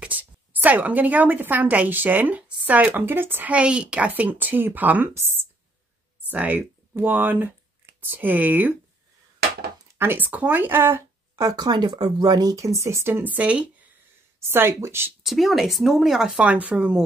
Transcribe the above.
So I'm going to go on with the foundation. So I'm going to take, I think, 2 pumps. So 1, 2, and it's quite a kind of a runny consistency. So, which, to be honest, normally I find from a more